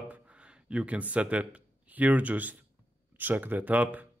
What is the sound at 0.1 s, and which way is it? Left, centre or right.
Speech, right.